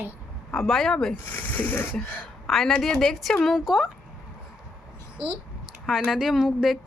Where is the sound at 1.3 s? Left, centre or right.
Left.